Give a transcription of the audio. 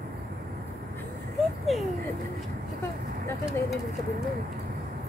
Akin na ini sa bunlon.